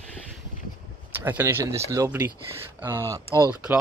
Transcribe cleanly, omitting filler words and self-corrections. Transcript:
I finished in this lovely old cloth.